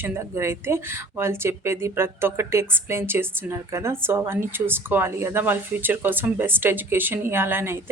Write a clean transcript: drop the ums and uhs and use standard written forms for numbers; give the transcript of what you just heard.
దగ్గర అయితే వాళ్ళు చెప్పేది ప్రతి ఒక్కటి ఎక్స్ప్లెయిన్ చేస్తున్నారు కదా. సో అవన్నీ చూసుకోవాలి కదా, వాళ్ళ ఫ్యూచర్ కోసం బెస్ట్ ఎడ్యుకేషన్ ఇవ్వాలని అయితే.